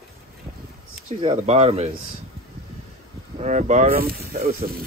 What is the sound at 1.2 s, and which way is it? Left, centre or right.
Speech, centre.